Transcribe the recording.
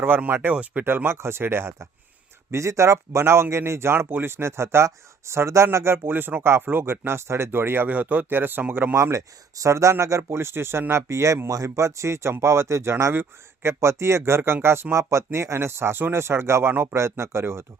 સારવાર માટે હોસ્પિટલમાં ખસેડ્યા હતા. બીજી તરફ બનાવ અંગેની જાણ પોલીસને થતાં સરદારનગર પોલીસનો કાફલો ઘટના સ્થળે દોડી આવ્યો હતો. ત્યારે સમગ્ર મામલે સરદારનગર પોલીસ સ્ટેશનના પીઆઈ મહિપતસિંહ ચંપાવતે જણાવ્યું કે પતિએ ઘર કંકાસમાં પત્ની અને સાસુને સળગાવવાનો પ્રયત્ન કર્યો હતો.